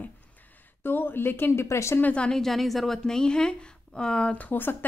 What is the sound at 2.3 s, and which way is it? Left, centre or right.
A woman's voice, centre.